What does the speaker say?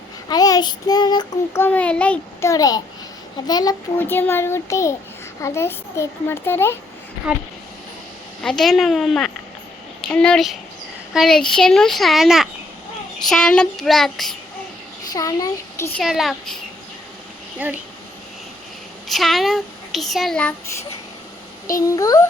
ಅದೇ ಅರಿಶಿನ ಕುಂಕುಮ ಎಲ್ಲ ಇಡ್ತಾರೆ. ಅದೆಲ್ಲ ಪೂಜೆ ಮಾಡಿಬಿಟ್ಟು ಅದೇ ಸ್ಟೇಟ್ ಮಾಡ್ತಾರೆ. ಅದೇ ನಮ್ಮಮ್ಮ ನೋಡಿ. ಅವ್ರ ಹೆಸರು ಸಾನ, ಸಾನ ಬ್ಲಾಕ್ಸ್, ಸಾನ ಕಿಶ ಲಾಕ್ಸ್. ನೋಡಿ, ಸಾನ ಕಿಶ ಲಾಕ್ಸ್ ಟಿಂಗು.